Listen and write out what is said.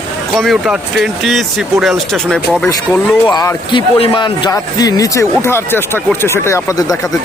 Commutator ট্রেনটি Sreepur rail স্টেশনে প্রবেশ করলো। আর কি পরিমাণ যাত্রী নিচে ওঠার চেষ্টা করছে সেটাই আপনাদের দেখাতে।